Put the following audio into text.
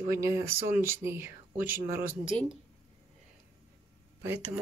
Сегодня солнечный, очень морозный день, поэтому.